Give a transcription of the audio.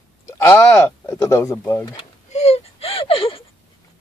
Ah! I thought that was a bug.